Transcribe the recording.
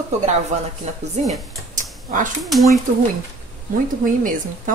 Eu tô gravando aqui na cozinha, eu acho muito ruim, muito ruim mesmo. Então,